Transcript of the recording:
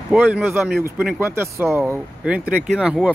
Pois, meus amigos, por enquanto é só. Eu entrei aqui na rua